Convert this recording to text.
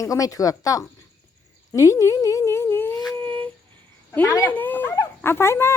ก็ไม่ถูกต้อง หนีหนีหนีหนีหนี หนีหนีหนีเอาไปมา